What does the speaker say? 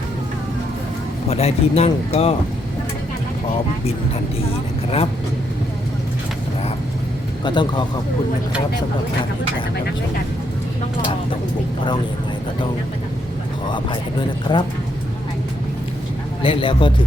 พอได้ที่นั่งก็ พร้อมบินทันทีนะครับ ครับ ก็ต้องขอขอบคุณนะครับสำหรับการติดตามรับชม การตกบกพร่องอย่างไรก็ต้อง ขออภัยกันด้วยนะครับ และแล้วก็ถึง